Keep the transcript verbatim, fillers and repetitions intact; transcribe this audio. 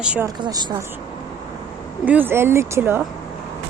Taşıyor arkadaşlar. yüz elli kilo.